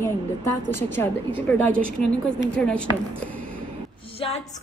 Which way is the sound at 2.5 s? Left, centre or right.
Centre.